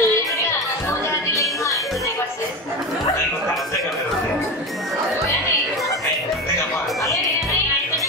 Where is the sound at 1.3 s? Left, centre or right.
Left.